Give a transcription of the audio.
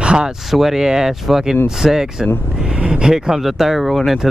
Hot, sweaty ass fucking sex, and here comes a third one into